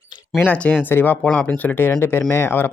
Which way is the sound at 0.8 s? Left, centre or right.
Left.